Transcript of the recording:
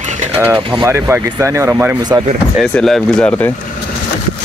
हमारे पाकिस्तानी और हमारे मुसाफिर ऐसे लाइफ गुजारते हैं।